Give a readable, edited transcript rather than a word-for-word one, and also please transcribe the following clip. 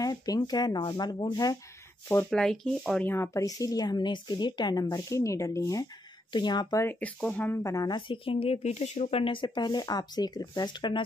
Pink है, normal वूल है, 4 ply की, और यहाँ पर इसीलिए हमने इसके लिए 10 नंबर की नीडल ली है। तो यहाँ पर इसको हम बनाना सीखेंगे। वीडियो शुरू करने से पहले आपसे एक रिक्वेस्ट करना।